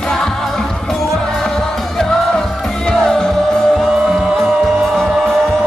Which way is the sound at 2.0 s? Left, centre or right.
Centre.